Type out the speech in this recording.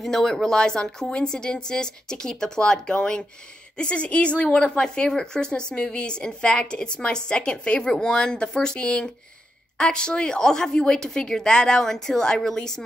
Even though it relies on coincidences to keep the plot going. This is easily one of my favorite Christmas movies. In fact, it's my second favorite one, the first being... Actually, I'll have you wait to figure that out until I release